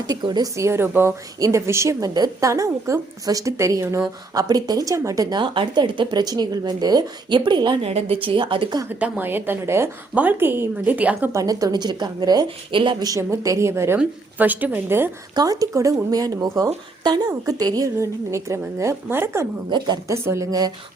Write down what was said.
கார்த்திக்கோட சுயரூபம் இந்த விஷயம் வந்து தனாவுக்கு ஃபர்ஸ்ட் தெரியணும். அப்படி தெரிஞ்சால் மட்டும்தான் அடுத்தடுத்த பிரச்சனைகள் வந்து எப்படியெல்லாம் நடந்துச்சு, அதுக்காகத்தான் மாயா தன்னோட வாழ்க்கையையும் வந்து தியாகம் பண்ண துணிஞ்சிருக்காங்கிற எல்லா விஷயமும் தெரிய வரும். ஃபர்ஸ்ட் வந்து கார்த்திக்கோட உண்மையான முகம் தனாவுக்கு தெரியணும்னு நினைக்கிறவங்க மறக்காம உங்க கருத்தை சொல்லுங்க.